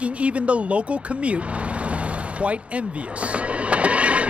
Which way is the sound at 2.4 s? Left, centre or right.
Right.